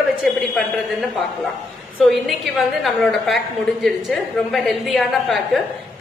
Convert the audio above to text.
வச்சு எப்படி பண்றதுன்னு பார்க்கலாம். ஸோ இன்னைக்கு வந்து நம்மளோட பேக் முடிஞ்சிருச்சு. ரொம்ப ஹெல்தியான பேக்கு.